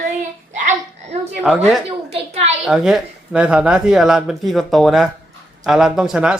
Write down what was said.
อันลุงเคนบอกว่าอยู่ไกล เอางี้ในฐานะที่อารันเป็นพี่คนโตนะ อารันต้องชนะ